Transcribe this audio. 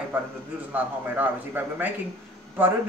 Butter noodles. Noodles are not homemade, obviously, but we're making butter.